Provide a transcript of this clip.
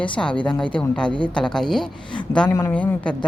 ఆ విధంగా అయితే ఉంటుంది తలకాయ. దాన్ని మనం ఏమి పెద్ద.